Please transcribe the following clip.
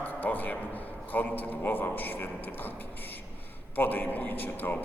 Bowiem kontynuował święty papież. Podejmujcie tę